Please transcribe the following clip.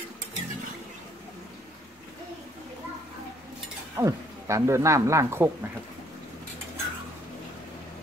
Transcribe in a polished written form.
เอ้าตามด้วยน้ำล้างครกนะครับ